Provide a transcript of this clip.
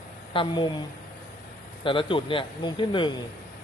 ทำมุม แต่ละจุดเนี่ย มุมที่หนึ่ง